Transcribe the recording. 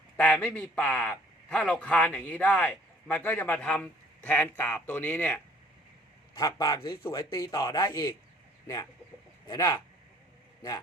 แต่ไม่มีปาก ถ้าเราคานอย่างนี้ได้ มันก็จะมาทำแทนกาบตัวนี้เนี่ย ถักปากสวยๆตีต่อได้อีก เนี่ย เห็นไหม เนี่ย